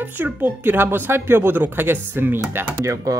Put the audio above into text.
캡슐 뽑기를 한번 살펴보도록 하겠습니다. 요거.